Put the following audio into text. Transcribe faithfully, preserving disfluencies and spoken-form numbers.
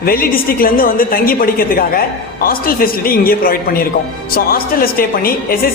வெளி டிஸ்ட்ரிக்ட்லேருந்து வந்து தங்கி படிக்கிறதுக்காக ஹாஸ்டல் ஃபெசிலிட்டி இங்கேயே ப்ரொவைட் பண்ணியிருக்கோம். ஸோ ஹாஸ்டலில் ஸ்டே பண்ணி எஸ்எஸ்சி.